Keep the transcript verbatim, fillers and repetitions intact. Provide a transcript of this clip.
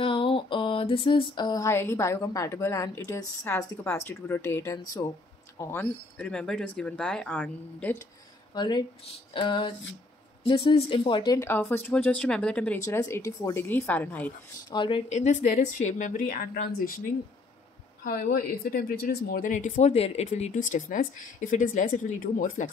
Now, uh, this is uh, highly biocompatible and it is has the capacity to rotate and so on. Remember, it was given by Arndt. All right. Uh, this is important. Uh, first of all, just remember the temperature as eighty-four degree Fahrenheit. All right. In this, there is shape memory and transitioning. However, if the temperature is more than eighty-four, there it will lead to stiffness. If it is less, it will lead to more flexibility.